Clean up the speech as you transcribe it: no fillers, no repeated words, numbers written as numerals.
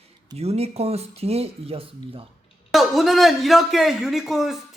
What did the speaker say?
유니콘 스팅이 이겼습니다. 오늘은 이렇게 유니콘 스팅.